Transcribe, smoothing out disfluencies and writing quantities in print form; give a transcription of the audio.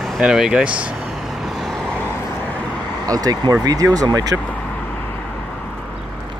Anyway, guys, I'll take more videos on my trip.